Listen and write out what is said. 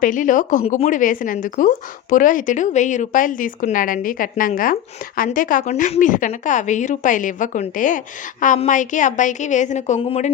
పెళ్లిలో కొంగుముడి వేసినందుకు పురోహితుడు 1000 రూపాయలు తీసుకున్నాడండి కట్నంగా. అంతేకాకుండా మీరు కనుక ఆ 1000 రూపాయలు ఇవ్వకుంటే ఆ అమ్మాయికి అబ్బాయికి వేసిన కొంగుముడి.